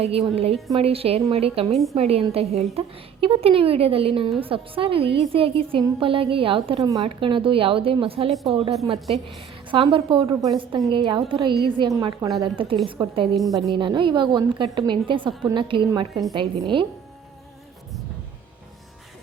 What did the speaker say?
ಒಂದು ಲೈಕ್ ಮಾಡಿ, ಶೇರ್ ಮಾಡಿ, ಕಮೆಂಟ್ ಮಾಡಿ ಅಂತ ಹೇಳ್ತಾ ಇವತ್ತಿನ ವಿಡಿಯೋದಲ್ಲಿ ನಾನು ಸೊಪ್ಪು ಈಸಿಯಾಗಿ ಸಿಂಪಲಾಗಿ ಯಾವ ಥರ ಮಾಡ್ಕೊಳೋದು, ಯಾವುದೇ ಮಸಾಲೆ ಪೌಡರ್ ಮತ್ತು ಸಾಂಬಾರು ಪೌಡ್ರು ಬಳಸ್ದಂಗೆ ಯಾವ ಥರ ಈಸಿಯಾಗಿ ಮಾಡ್ಕೊಳೋದಂತ ತಿಳಿಸ್ಕೊಡ್ತಾ ಇದ್ದೀನಿ. ಬನ್ನಿ, ನಾನು ಇವಾಗ ಒಂದು ಕಟ್ಟು ಮೆಂತ್ಯ ಸೊಪ್ಪನ್ನು ಕ್ಲೀನ್ ಮಾಡ್ಕೊತಾ ಇದ್ದೀನಿ.